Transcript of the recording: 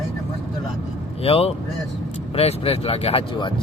મસ્ત લાગે. એવું? Fresh. Fresh fresh લાગે, સાચી વાત.